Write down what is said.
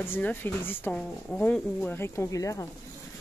19, il existe en rond ou rectangulaire.